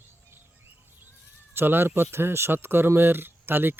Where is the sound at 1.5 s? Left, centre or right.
Right.